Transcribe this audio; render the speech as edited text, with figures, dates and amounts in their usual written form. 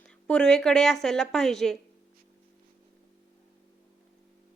पूर्वेकडे असायला पाहिजे.